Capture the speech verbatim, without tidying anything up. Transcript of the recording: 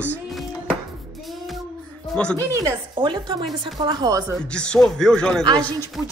Meu Deus. Nossa. Meninas, olha o tamanho dessa cola rosa. E dissolveu já o negócio. A gente podia